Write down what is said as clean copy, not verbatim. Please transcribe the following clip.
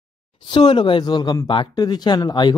So hello guys, welcome back to the channel. I